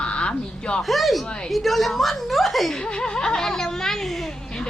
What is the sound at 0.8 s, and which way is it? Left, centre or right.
Speech, centre.